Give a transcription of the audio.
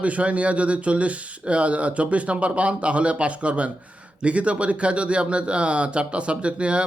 বিষয় নিয়ে যদি 24 নম্বর পান তাহলে পাশ করবেন। লিখিত পরীক্ষায় যদি আপনি চারটা সাবজেক্ট নিয়ে